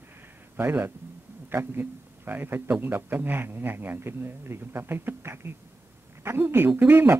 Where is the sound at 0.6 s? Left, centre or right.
Right.